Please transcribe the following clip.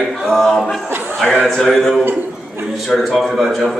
I gotta tell you though, when you started talking about jumping.